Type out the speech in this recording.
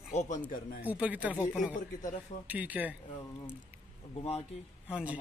Open करना है। ऊपर की तरफ ओपन ऊपर की तरफ, ठीक है, घुमा के। हाँ जी।